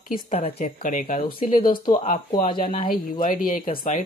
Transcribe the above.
किस तरह चेक करेगा। उसी लिए दोस्तों आपको आ जाना है UIDAI का साइट।